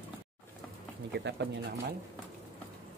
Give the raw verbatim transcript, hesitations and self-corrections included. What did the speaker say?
Ini kita penyinaman.